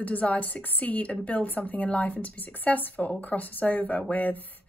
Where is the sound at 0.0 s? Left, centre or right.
Left.